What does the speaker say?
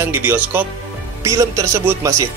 Di bioskop, film tersebut masih